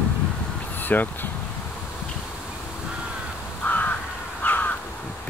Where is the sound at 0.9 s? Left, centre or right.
Left.